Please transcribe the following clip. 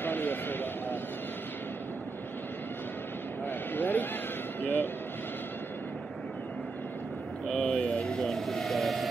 Front of you for the. All right, you ready? Yep. Oh yeah, you're going pretty fast.